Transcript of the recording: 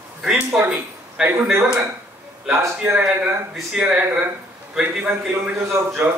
Dream for me. I could never run. Last year I had run, this year I had run 21 kilometers of jog.